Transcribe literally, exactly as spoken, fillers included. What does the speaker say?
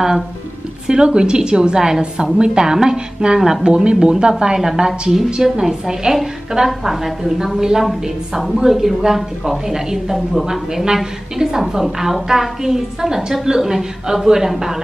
À, xin lỗi quý anh chị, chiều dài là sáu mươi tám này, ngang là bốn mươi bốn và vai là ba mươi chín. Chiếc này size S, các bác khoảng là từ năm mươi lăm đến sáu mươi ki lô gam thì có thể là yên tâm vừa vặn với em này. Những cái sản phẩm áo kaki rất là chất lượng này, ờ, vừa đảm bảo là